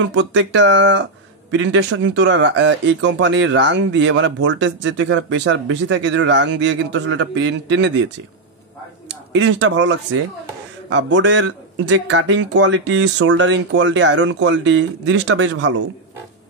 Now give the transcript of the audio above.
প্রত্যেকটা প্রিন্টের সঙ্গে কিন্তু ওরা এই কোম্পানির রাং দিয়ে, মানে ভোল্টেজ যেহেতু এখানে প্রেশার বেশি থাকে, এই জন্য রাং দিয়ে কিন্তু আসলে এটা প্রিন্ট টেনে দিয়েছে। এই জিনিসটা ভালো লাগছে। আর বোর্ডের যে cutting quality, soldering quality, iron quality জিনিসটা বেশ ভালো।